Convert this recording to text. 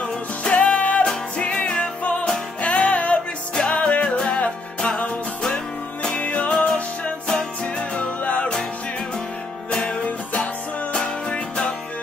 Will shed a tear for every scar they left. I will swim the oceans until I reach you. There is absolutely nothing.